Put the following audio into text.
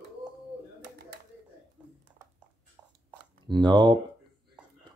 Nope.